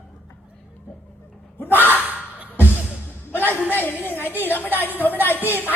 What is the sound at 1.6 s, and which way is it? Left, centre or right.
Speech, left.